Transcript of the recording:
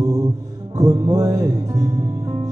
困袂去。